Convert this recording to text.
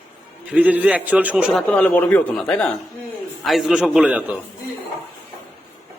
ফ্রিজে যদি অ্যাকচুয়াল সমস্যা থাকতো তাহলে বরফই হতো না, তাই না? আইসগুলো সব গলে যেত।